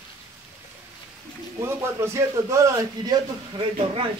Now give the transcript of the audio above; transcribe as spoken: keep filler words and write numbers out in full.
Uno cuatrocientos dólares, quinientos, renta un rancho.